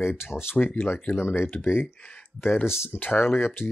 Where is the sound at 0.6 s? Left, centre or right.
Left.